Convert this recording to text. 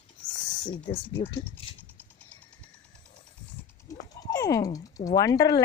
See this beauty. Wonderland.